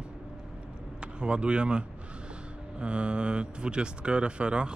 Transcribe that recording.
Ładujemy 20 refera.